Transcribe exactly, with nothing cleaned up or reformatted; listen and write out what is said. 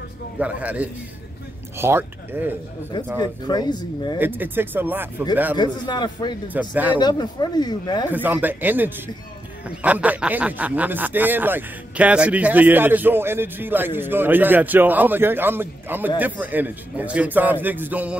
You gotta have this. Heart. Yeah. Goods get crazy, man. It, it takes a lot for battlers. Goods, Goods is not afraid to, stand to battle up in front of you, man. Cause I'm the energy. I'm the energy. You understand? Like Cassidy's like, Cass got the energy. his own energy. Like he's gonna. Oh, you got your okay. I'm a, I'm a, I'm a different energy. And sometimes niggas don't want.